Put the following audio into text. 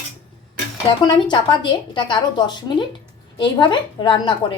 তো এখন আমি চাপা দিয়ে এটাকে আরও 10 মিনিট এইভাবে রান্না করে।